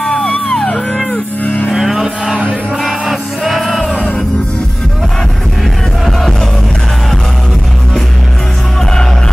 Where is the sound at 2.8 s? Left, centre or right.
Centre.